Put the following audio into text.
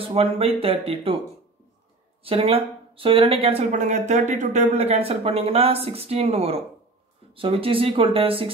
1 by 32. சரிங்களா? So இது ரெண்டையும் கேன்சல் பண்ணுங்கள். 32 டேபிளில் கேன்சல் பண்ணிங்கன்னா 16 வரும். So which is equal to 6.